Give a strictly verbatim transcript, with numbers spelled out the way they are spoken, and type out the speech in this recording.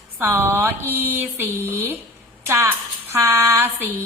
สออีสี จะทาสี